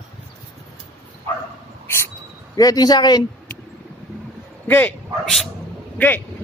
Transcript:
Ge, tingin sa akin. Ge. Ge.